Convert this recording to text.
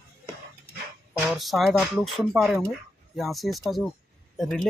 और शायद आप लोग सुन पा रहे होंगे यहाँ से इसका जो रिले।